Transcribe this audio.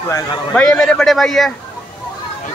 भाई ये मेरे बड़े भाई है।